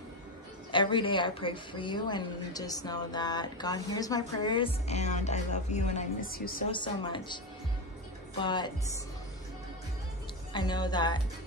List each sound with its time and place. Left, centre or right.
0.7 s a woman's voice: centre
6.7 s a woman's voice: centre
8.4 s a woman's voice: centre
10.5 s a woman's voice: centre